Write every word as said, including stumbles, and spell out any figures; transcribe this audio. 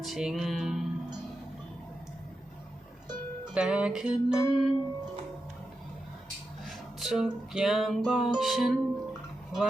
จริง แต่คืนนั้น ทุกอย่างบอกฉันว่า